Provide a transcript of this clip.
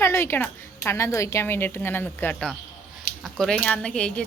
വെള്ളം ഒഴിക്കണം. കണ്ണൻ തോയ്ക്കാൻ വേണ്ടിയിട്ട് ഇങ്ങനെ നിൽക്കുക കേട്ടോ. അക്കുറി ഞാൻ അന്ന് കേക്ക്.